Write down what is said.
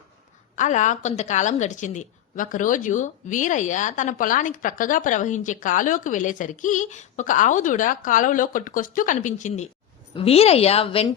అలా కొంతకాలం గడిచింది. ఒకరోజు వీరయ్య తన పొలానికి ప్రక్కగా ప్రవహించే కాలువకు వెళ్ళేసరికి ఒక ఆవు దూడ కాలువలో కొట్టుకొస్తూ కనిపించింది. వీరయ్య.